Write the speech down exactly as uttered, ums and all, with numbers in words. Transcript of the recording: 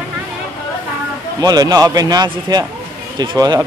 Mỗi lần nó ở bên na chứ thế, chỉ cho.